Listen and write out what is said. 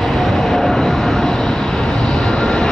(no speech)